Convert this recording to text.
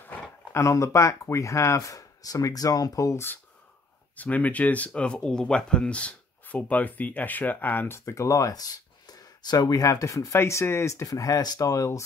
And on the back we have some examples, some images of all the weapons for both the Escher and the Goliaths. So we have different faces, different hairstyles.